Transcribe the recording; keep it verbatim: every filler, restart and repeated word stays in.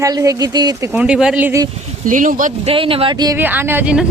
ખાલી થઈ ગઈ હતી, તે કુંડી ભરી લીધી. લીલું બધાને વાઢી એવી આને હજી નથી.